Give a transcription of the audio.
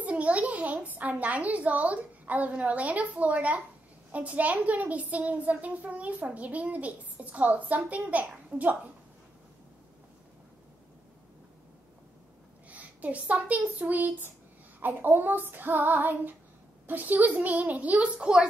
Is Amelia Hankes. I'm 9 years old. I live in Orlando, Florida, and today I'm going to be singing something from you from Beauty and the Beast. It's called Something There. Enjoy. There's something sweet and almost kind, but he was mean and he was coarse.